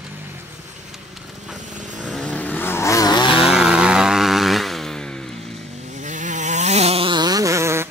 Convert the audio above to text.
(no speech)